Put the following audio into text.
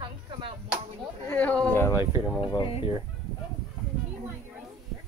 Come out more when you Yeah, like Peter move up here.